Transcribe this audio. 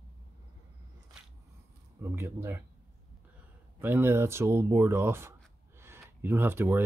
But I'm getting there. Finally, that's old board off. You don't have to worry.